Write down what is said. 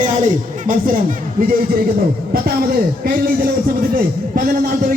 മലയാളി മത്സരം വിജയിച്ചിരിക്കുന്നു. 10ാമത് കൈരളി ജലോത്സവത്തിന്റെ 11-ാം.